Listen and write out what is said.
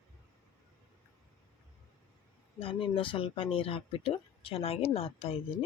ನಾನು ಇನ್ನೂ ಸ್ವಲ್ಪ ನೀರು ಹಾಕಿಬಿಟ್ಟು ಚೆನ್ನಾಗಿ ನಾದ್ತಾ ಇದ್ದೀನಿ.